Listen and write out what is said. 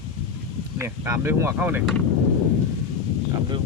เนี่ยตามด้วยหัวเข้าเนี่ย ตามด้วย